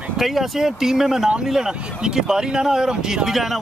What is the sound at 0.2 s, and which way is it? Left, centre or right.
A man's voice, centre.